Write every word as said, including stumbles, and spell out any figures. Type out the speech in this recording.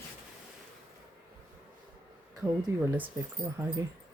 ಕೌದಿ ಹೊಲಿಸ್ಬೇಕು. ಹಾಗೆ.